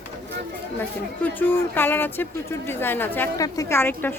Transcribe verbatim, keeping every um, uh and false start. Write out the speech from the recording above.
দেখেন, প্রচুর কালার আছে, প্রচুর ডিজাইন আছে, একটার থেকে আরেকটা।